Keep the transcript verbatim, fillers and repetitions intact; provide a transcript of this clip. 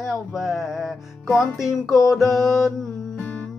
Về con tim cô đơn.